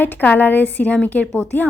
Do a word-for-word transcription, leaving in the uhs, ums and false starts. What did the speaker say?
White কালারের সিরামিকের প্রতি।